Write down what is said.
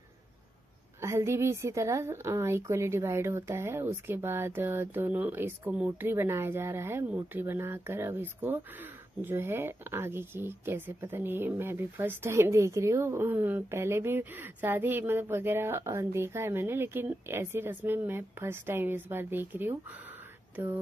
हल्दी भी इसी तरह इक्वली डिवाइड होता है। उसके बाद दोनों इसको मोटरी बनाया जा रहा है। मोटरी बनाकर अब इसको जो है आगे की कैसे पता नहीं, मैं भी फर्स्ट टाइम देख रही हूँ। पहले भी शादी मतलब वगैरह देखा है मैंने, लेकिन ऐसी रस्में मैं फर्स्ट टाइम इस बार देख रही हूँ। तो।